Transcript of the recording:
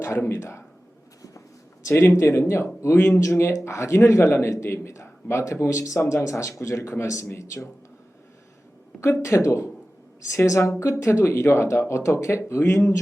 다릅니다. 재림 때는요, 의인 중에 악인을 갈라낼 때입니다. 마태복음 13장 49절에 그 말씀이 있죠. 끝에도, 세상 끝에도 이러하다. 어떻게? 의인